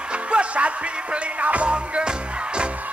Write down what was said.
Russian people in a bungle.